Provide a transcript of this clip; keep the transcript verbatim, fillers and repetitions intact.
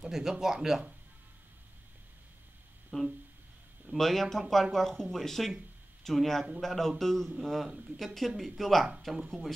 Có thể gấp gọn được. Ừ. Mời anh em tham quan qua khu vệ sinh. Chủ nhà cũng đã đầu tư uh, cái thiết bị cơ bản trong một khu vệ.